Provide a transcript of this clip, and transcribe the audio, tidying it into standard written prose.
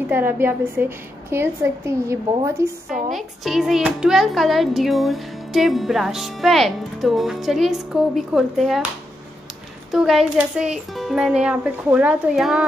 तरह भी आप इसे खेल सकते हैं। ये बहुत ही सॉफ्ट। नेक्स्ट चीज़ है ये 12 colour dual tip brush pen. तो चलिए इसको भी खोलते हैं। तो गाइस जैसे मैंने यहाँ पे खोला तो यहाँ।